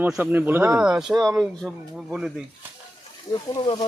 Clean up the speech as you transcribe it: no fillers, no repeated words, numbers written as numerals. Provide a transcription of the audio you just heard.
আপনি বলে দেবেন? হ্যাঁ, সে আমি সব বলে দিই, এ কোনো ব্যাপার।